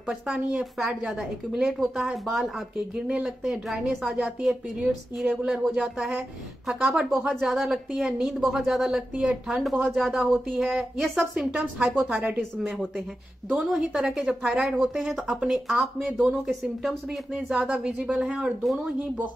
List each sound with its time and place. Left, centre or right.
0.0 s a woman's voice: centre
12.2 s a woman's voice: right
12.6 s a woman's voice: centre
18.6 s a woman's voice: centre